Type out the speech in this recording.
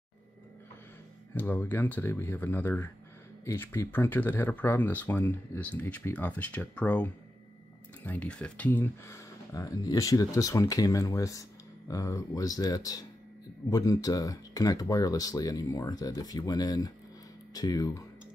Hello again. Today we have another HP printer that had a problem. This one is an HP OfficeJet Pro 9015. And the issue that this one came in with was that it wouldn't connect wirelessly anymore. That if you went in to